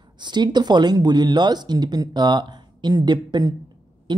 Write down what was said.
State the following Boolean laws independent.